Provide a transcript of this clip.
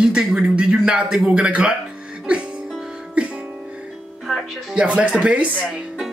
Did you not think we were gonna cut? Yeah, flex the pace.